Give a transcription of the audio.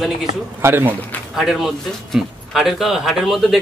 কিছু হাটের মধ্যে, হাটের মধ্যে।